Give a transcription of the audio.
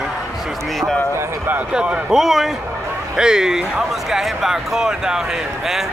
Since knee high. Got hit by a car. Look at the boy. Hey. I almost got hit by a car down here, man.